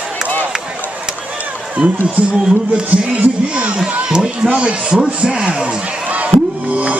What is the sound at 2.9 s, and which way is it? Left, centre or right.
Music, right.